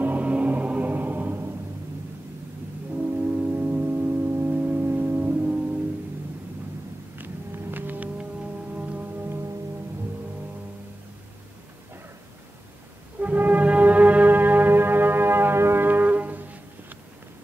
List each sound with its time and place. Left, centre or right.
0.0 s music: right
3.0 s music: right
5.4 s music: right
7.2 s music: right
13.2 s music: right